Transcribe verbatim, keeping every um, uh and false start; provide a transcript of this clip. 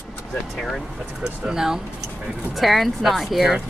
Is that Taryn? That's Krista. No. Okay, Taryn's not here.